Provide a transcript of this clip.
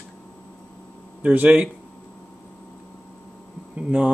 There's 8, 9.